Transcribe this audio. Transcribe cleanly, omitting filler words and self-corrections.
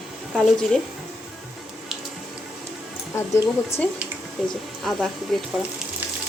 কালো জিরে, আর দেবো হচ্ছে এই যে আদা গ্রেট করা।